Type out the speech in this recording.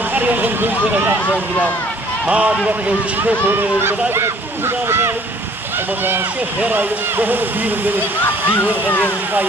Arjan van Gunter uit Amsterdam gedaan. Maar die wordt nog eventjes gevolgd door de rijder uit Toer gedaan waarschijnlijk. Omdat daar chef herrijders, de 124, die worden van weer een vrije.